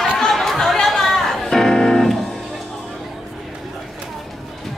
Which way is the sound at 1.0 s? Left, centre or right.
Centre.